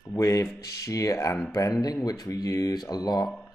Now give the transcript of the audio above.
with shear and bending, which we use a lot.